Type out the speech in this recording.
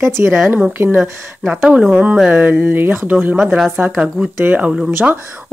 كثيرا، ممكن نعطيو لهم ياخذوه للمدرسة ك goûter أو لمجه.